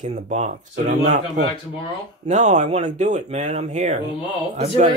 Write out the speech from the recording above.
In the box. but I'm So do you want to come back tomorrow? No, I want to do it, man. I'm here. Well, Mo. I've got